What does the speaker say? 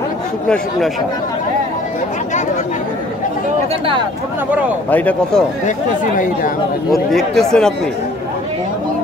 শুকনা শুকনা শাক। ভাই এটা কত? দেখতেছি ভাই, এটা ও দেখতেছেন আপনি?